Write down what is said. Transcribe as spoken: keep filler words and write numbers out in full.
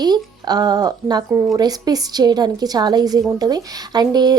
నాకు రెసిపీస్ చేయడానికి చాలా ఈజీగా ఉంటుంది. అండ్.